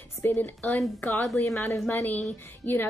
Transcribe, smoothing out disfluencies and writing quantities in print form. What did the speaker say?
Spend an ungodly amount of money, you know,